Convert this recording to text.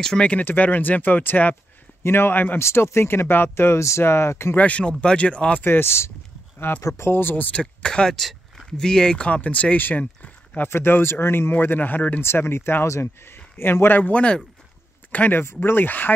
Thanks for making it to Veterans Infotep. You know, I'm still thinking about those Congressional Budget Office proposals to cut VA compensation for those earning more than $170,000. And what I want to kind of really